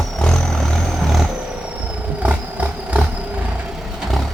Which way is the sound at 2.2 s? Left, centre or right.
Right.